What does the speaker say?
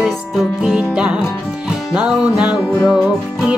Tu wita, ma ona urok i